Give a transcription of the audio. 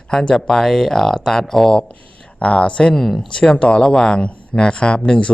ท่านจะไปตัดออก เส้นเชื่อมต่อระหว่างนะครับ